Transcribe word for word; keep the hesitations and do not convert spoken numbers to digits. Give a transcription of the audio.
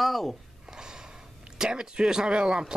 Oh! Damn it, it's not available on.